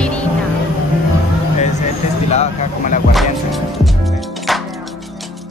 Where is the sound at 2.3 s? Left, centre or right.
Left.